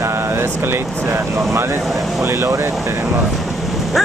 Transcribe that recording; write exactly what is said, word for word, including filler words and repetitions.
Uh, Escalades uh, normales, fully loaded, tenemos.